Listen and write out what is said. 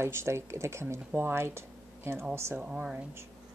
They come in white and also orange.